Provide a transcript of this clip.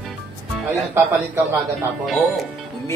Ay, nagpapalit ka umaga tapos? Oo.